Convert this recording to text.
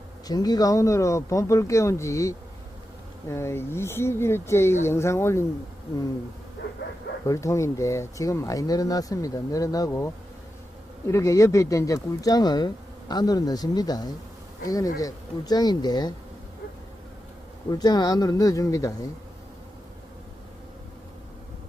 전기가온으로 범벌 깨운 지 20일째 영상 올린 벌통인데 지금 많이 늘어났습니다. 늘어나고 이렇게 옆에 있던 이제 꿀장을 안으로 넣습니다. 이거는 이제 꿀장인데 꿀장을 안으로 넣어줍니다.